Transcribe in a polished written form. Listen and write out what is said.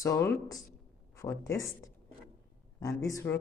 Salt for taste, and this raw.